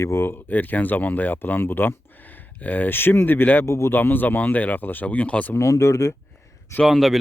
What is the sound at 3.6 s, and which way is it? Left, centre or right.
Speech, left.